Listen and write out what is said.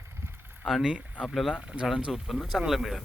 आणि आपल्याला झाडांचं उत्पन्न चांगलं मिळेल.